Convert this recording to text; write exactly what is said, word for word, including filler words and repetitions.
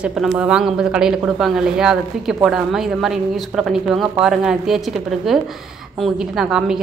இப்போ நம்ம வாங்கும்போது கடையில் கொடுப்பாங்க இல்லையா, அதை தூக்கி போடாமல் இது மாதிரி யூஸ்ஃபுல்லாக பண்ணிக்குவாங்க. பாருங்கள், நான் தேய்ச்சிட்டு பிறகு உங்கள்கிட்ட நான் காமிக்கிறேன்.